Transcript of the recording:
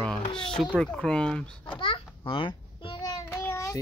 Super Chromes. ¿Ah? Sí.